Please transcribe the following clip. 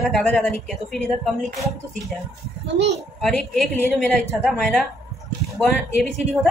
ज़्यादा ज़्यादा लिख के, तो फिर इधर कम लिखेगा तो सीख जाएगा। मम्मी। और एक लिए जो मेरा इच्छा था, मायरा 1 ABCD होता।